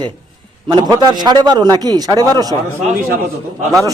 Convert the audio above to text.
মানে ভোটার 12.5 নাকি 1250? 1200।